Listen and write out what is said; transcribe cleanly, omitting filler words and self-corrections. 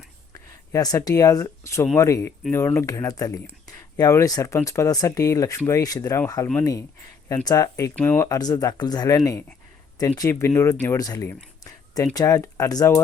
यासाठी आज सोमवारी निवडणूक घेण्यात आली. यावेळी सरपंचपदासाठी लक्ष्मीबाई सिद्धराम हालमनी यांचा एकमेव अर्ज दाखल झाल्याने त्यांची बिनविरोध निवड झाली. त्यांच्या अर्जावर.